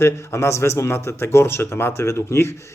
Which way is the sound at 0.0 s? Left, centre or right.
Left.